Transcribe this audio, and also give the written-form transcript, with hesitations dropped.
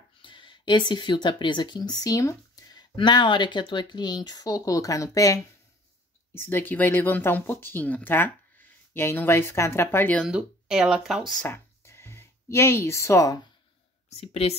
Esse fio tá preso aqui em cima. Na hora que a tua cliente for colocar no pé, isso daqui vai levantar um pouquinho, tá? E aí não vai ficar atrapalhando ela calçar. E é isso, ó. Se